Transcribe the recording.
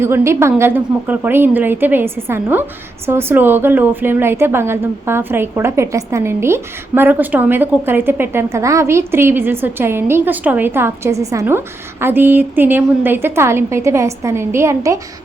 ఇదిగోండి బంగాళదుంప ముక్కలు కూడా ఇందులో అయితే వేసేసాను. సో స్లోగా లో ఫ్లేమ్లో అయితే బంగాళదుంప ఫ్రై కూడా పెట్టేస్తానండి. మరొక స్టవ్ మీద కుక్కర్ అయితే పెట్టాను కదా, అవి 3 విజిల్స్ వచ్చాయండి. ఇంకా స్టవ్ అయితే ఆఫ్ చేసేసాను. అది తినే ముందు అయితే తాలింపు అయితే వేస్తానండి. అంటే